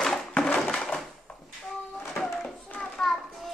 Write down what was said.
等一下，爸比。